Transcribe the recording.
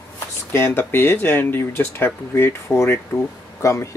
Scan the page and you just have to wait for it to come.